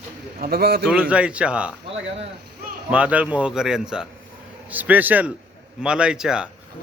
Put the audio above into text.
आता बघा तुम्ही. तुळजाई चहा. मला घ्या ना. मादळ मोहकर यांचा स्पेशल मलाई चहा.